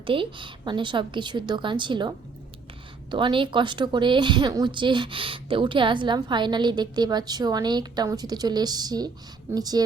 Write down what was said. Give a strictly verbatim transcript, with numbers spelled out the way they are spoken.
মানে সব কিছুর দোকান ছিল। তো অনেক কষ্ট করে উঁচুতে উঠে আসলাম। ফাইনালি দেখতেই পাচ্ছ অনেকটা উঁচুতে চলে এসেছি। নিচে।